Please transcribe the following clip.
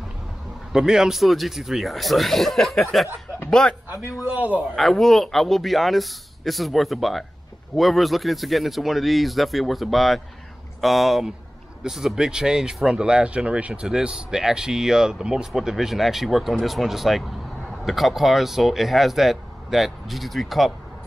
But me, I'm still a GT3 guy. So. But I mean, we all are. I will be honest, this is worth a buy. Whoever is looking into getting into one of these, definitely worth a buy. This is a big change from the last generation to this. They actually, the motorsport division actually worked on this one, just like the Cup cars. So it has that GT3 Cup.